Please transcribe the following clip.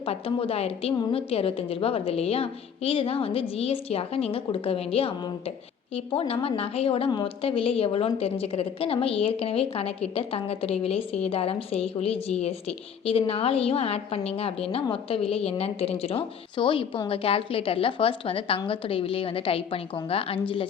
19,365 ரூபாய் வருது இல்லையா? இதுதான் வந்து ஜிஎஸ்டியாக நீங்கள் கொடுக்க வேண்டிய அமௌண்ட்டு. இப்போது நம்ம நகையோட மொத்த விலை எவ்வளோன்னு தெரிஞ்சுக்கிறதுக்கு நம்ம ஏற்கனவே கணக்கிட்ட தங்கத்துடைய விலை, சேதாரம், செய்கூலி, ஜிஎஸ்டி இது நாளையும் ஆட் பண்ணிங்க அப்படின்னா மொத்த விலை என்னன்னு தெரிஞ்சிடும். ஸோ இப்போ உங்கள் கேல்குலேட்டரில் ஃபர்ஸ்ட் வந்து தங்கத்துடைய விலையை வந்து டைப் பண்ணிக்கோங்க. 5.